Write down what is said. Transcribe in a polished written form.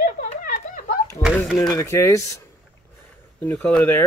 Well, this is new to the case. The new color of the air.